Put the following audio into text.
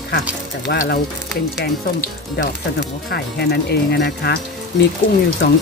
ค่ะ แต่ว่าเราเป็นแกงส้มดอกสโหน่ไข่แค่นั้นเองนะคะ มีกุ้งอยู่2